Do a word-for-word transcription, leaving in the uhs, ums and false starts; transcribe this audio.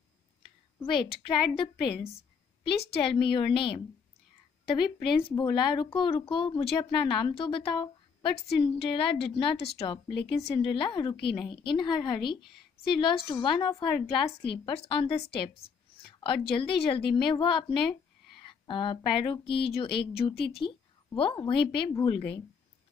Wait, cried the prince, please tell me your name. तभी Prince बोला, रुको रुको, मुझे अपना नाम तो बताओ। But Cinderella did not stop. लेकिन सिंड्रेला रुकी नहीं। In her hurry she lost one of her glass slippers on the steps. और जल्दी जल्दी में वह अपने पैरों की जो एक जूती थी वो वहीं पे भूल गई।